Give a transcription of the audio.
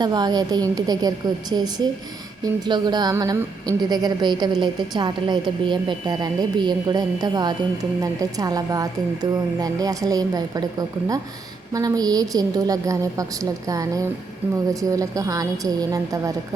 బాగా అయితే ఇంటి దగ్గరకు వచ్చేసి ఇంట్లో కూడా మనం ఇంటి దగ్గర బయట వీళ్ళైతే చాటలో అయితే బియ్యం పెట్టారండి. బియ్యం కూడా ఎంత బాగా తింటుందంటే చాలా బాగా తింటూ ఉందండి. అసలు ఏం భయపడుకోకుండా మనం ఏ జంతువులకు కానీ పక్షులకు కానీ మూగజీవులకు హాని చేయనంత వరకు.